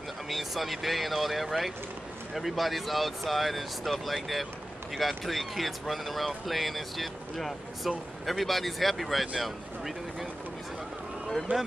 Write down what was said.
I mean, sunny day and all that, right? Everybody's outside and stuff like that. You got kids running around playing and shit. Yeah. So everybody's happy right now. Read it again for me so I can. Remember.